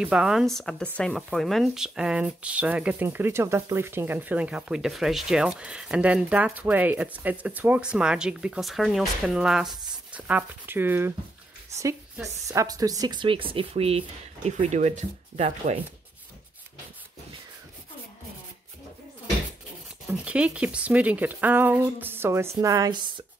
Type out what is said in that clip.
Rebalance at the same appointment and getting rid of that lifting and filling up with the fresh gel. And then that way it works magic, because her nails can last up to 6 weeks if we do it that way. Okay, keep smoothing it out so it's nice.